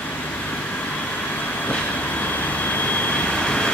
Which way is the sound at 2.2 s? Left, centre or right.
Left.